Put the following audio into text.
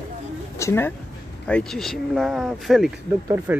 Cine? Aici ieșim la Felix, Dr. Felix.